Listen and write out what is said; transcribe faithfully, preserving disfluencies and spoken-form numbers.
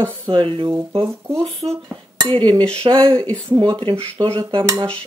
Солю по вкусу, перемешаю и смотрим, что же там наш.